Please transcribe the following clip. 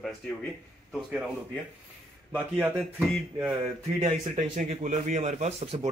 Capacity होगी तो उसके अराउंड होती है। बाकी आते हैं 3 day ice retention के कूलर भी है हमारे पास। सबसे।